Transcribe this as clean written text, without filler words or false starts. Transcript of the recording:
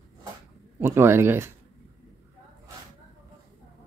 Und nur eine, guys.